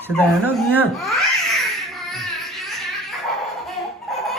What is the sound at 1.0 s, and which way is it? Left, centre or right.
Baby laughter, centre.